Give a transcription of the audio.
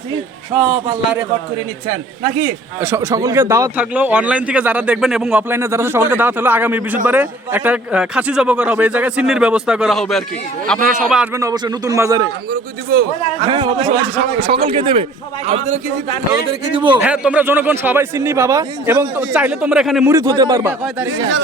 সব আল্লাহ রেকর্ড করে নিচ্ছেন নাকি? সকলকে দাওয়াত থাকলো, অনলাইন থেকে যারা দেখবেন এবং অফলাইনে যারা আছে, সকলকে দাওয়াত হলো। আগামী বৃহস্পতিবারে একটা খাসি জব করা হবে, এই জায়গায় সিন্নির ব্যবস্থা করা হবে আর কি। আপনারা সবাই আসবেন অবশ্যই নতুন মাজারে। হ্যাঁ, অবশ্যই সকলকে দেবে। হ্যাঁ, তোমরা জনগণ সবাই সিন্নি পাবা এবং চাইলে তোমরা এখানে মুরিদ হতে পারবা।